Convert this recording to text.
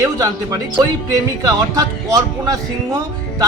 এও জানতে পারি ওই প্রেমিকা অর্থাৎ অর্পণা সিংহ।